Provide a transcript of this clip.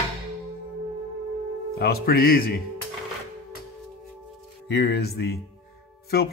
That was pretty easy. Here is the fill